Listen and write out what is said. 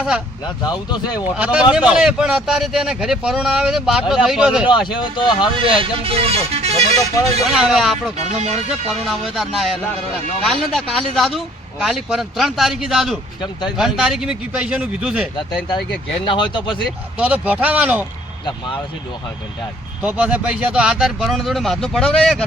ના, જાવું તો છે, ઓટો તો મારતો. અત્યારે નહીં મળે, પણ અત્યારે તેને ઘરે પરોણા આવે છે, બાટલો થઈ રહ્યો છે. અલ્યા, પરોણો હશે તો સારું રહે, કેમ કે ખબર તો પડે જ. પણ હવે આપણો ઘરનો માણસ છે, પરોણા હોય તાર ના હેરાન કરવાના. કાલ નતા, કાલે દાદુ, કાલે 3 તારીખે દાદુ. કેમ 3 3 તારીખે મેં પૈસાનું કીધું છે. 3 તારીખે ઘેર ના હોય તો પછી? તો તો ભઠાવાનો. એટલે મારે છે ડોહા ઘંટાળ. તો પછી પૈસા તો આ તારે પરોણા જોડે માથું પડાવરાય.